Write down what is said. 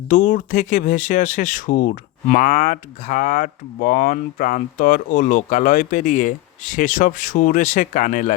দূর থেকে ভেসে আসে সুর। মাঠ ঘাট বন প্রান্তর ও লোকালয় পেরিয়ে সেসব সুর এসে কানে লাগে।